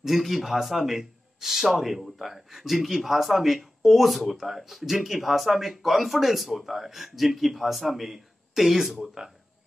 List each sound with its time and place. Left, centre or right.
0.0 s a man's voice: centre
9.2 s speech: centre